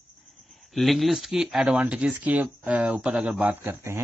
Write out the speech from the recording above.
Link list की advantages के ऊपर अगर बात करते हैं।